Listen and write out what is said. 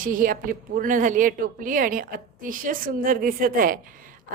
ही आपली पूर्ण झाली आहे टोपली आणि अतिशय सुंदर दिसत आहे.